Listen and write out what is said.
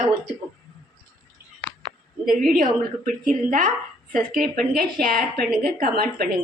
ஒத்துக்கும். இந்த வீடியோ உங்களுக்கு பிடிச்சிருந்தா சப்ஸ்கிரைப் பண்ணுங்கள், ஷேர் பண்ணுங்கள், கமெண்ட் பண்ணுங்கள்.